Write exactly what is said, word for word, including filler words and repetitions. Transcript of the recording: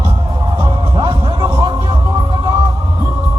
และเชิญทุกคนเตรียมตัวกระโดด